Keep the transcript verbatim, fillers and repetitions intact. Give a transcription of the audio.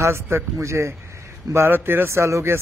आज तक मुझे बारह तेरह साल हो गया।